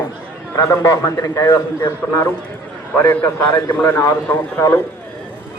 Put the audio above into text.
ప్రథమ బహుమతిని కైవసం చేసుకున్నారు. వారి యొక్క సారథ్యంలోని 6 సంవత్సరాలు.